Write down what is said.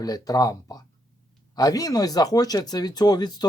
Трампа. А він ось захоче це від цього відсторонитися.